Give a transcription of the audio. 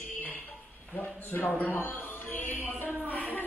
哟，吃到了吗？